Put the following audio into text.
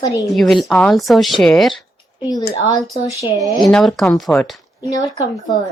You will also share You will also share in our comfort. In our comfort.